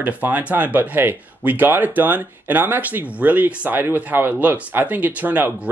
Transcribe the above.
To find time, but hey, we got it done, and I'm actually really excited with how it looks. I think it turned out great.